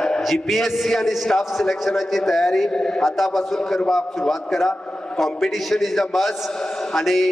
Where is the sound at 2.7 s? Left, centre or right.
Centre.